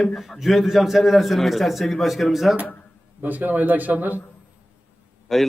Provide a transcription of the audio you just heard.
Cüneyt Hocam, sen neler söylemek istersin sevgili başkanımıza? Başkanım, hayırlı akşamlar. Hayırlı.